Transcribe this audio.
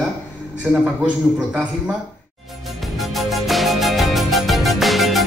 Σε ένα παγκόσμιο πρωτάθλημα.